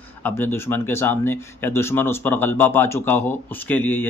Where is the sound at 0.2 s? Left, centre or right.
Centre.